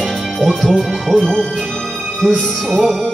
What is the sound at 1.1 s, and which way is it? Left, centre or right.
Music, centre.